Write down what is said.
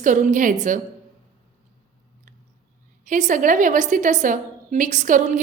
करून घ्यायचं. हे सगळं व्यवस्थित असं मिक्स करून.